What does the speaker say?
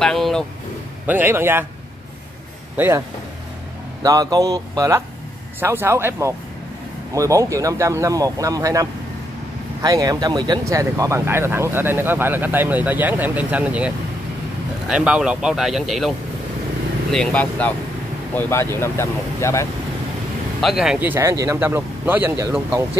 Bằng luôn. Mình nghĩ bạn ra. Nghĩ à. Rồi con Black 66 F1 14 triệu 500 51525 2019, xe thì khỏi bàn cãi là thẳng. Ở đây nó có phải là cái tem này ta dán thêm tem xanh anh chị nghe. Em bao lột bao trà cho anh chị luôn. Liền bao đầu 13 triệu 500 một giá bán. Tới cửa hàng chia sẻ anh chị 500 luôn, nói danh dự luôn. Còn.